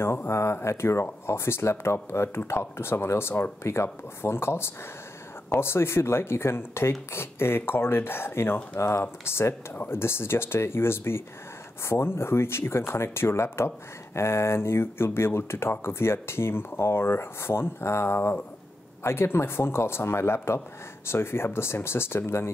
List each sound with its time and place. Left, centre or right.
0.0 s speech: left